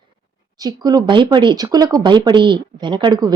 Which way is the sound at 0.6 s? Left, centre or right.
Centre.